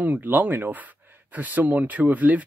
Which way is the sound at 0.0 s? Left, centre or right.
Right.